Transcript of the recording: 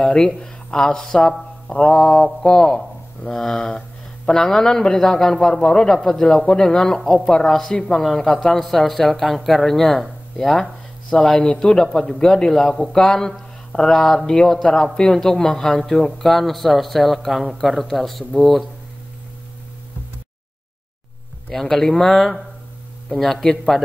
Dari asap rokok. Nah, penanganan penderita kanker paru-paru dapat dilakukan dengan operasi pengangkatan sel-sel kankernya, ya. Selain itu dapat juga dilakukan radioterapi untuk menghancurkan sel-sel kanker tersebut. Yang kelima, penyakit pada